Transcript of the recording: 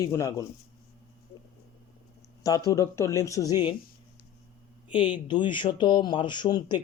গুণাগুণ। Datuk doctor লিমসুজিন এই 200 মারসুম থেকে।